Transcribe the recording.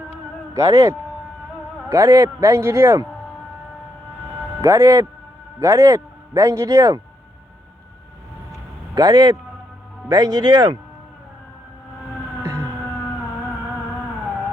Garip. Garip ben gidiyorum. Garip. Garip ben gidiyorum. Garip ben gidiyorum.